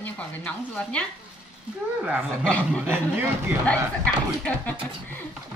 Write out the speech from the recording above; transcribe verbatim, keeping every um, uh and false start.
Nhưng khỏi phải nóng ruột nhá. Cứ làm ầm ầm lên như kiểu là Đấy, sợ.